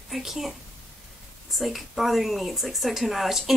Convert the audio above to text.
I can't, it's like bothering me. It's like stuck to an eyelash.